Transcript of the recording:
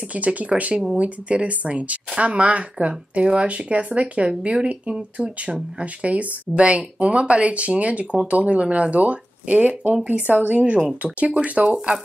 Esse kit aqui que eu achei muito interessante. A marca, eu acho que é essa daqui, é Beauty Intuition, acho que é isso. Vem uma paletinha de contorno iluminador e um pincelzinho junto, que custou